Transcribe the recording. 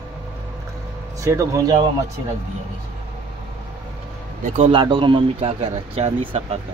छह तो भूंजा हुआ मच्छी रख दिया। देखिए देखो लाडो का मम्मी क्या कर रहा है, चांदी सफा कर।